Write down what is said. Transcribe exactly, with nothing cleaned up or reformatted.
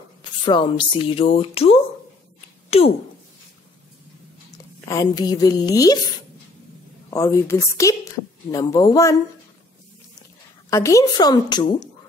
From zero to two. And we will leave or we will skip number one. Again from two.